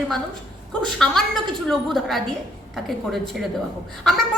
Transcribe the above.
মানুষ, খুব সামান্য কিছু লঘু ধারা দিয়ে তাকে করে ছেড়ে দেওয়া হোক। আমরা।